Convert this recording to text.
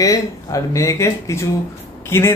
আর মেয়েকে কিছু কিনে।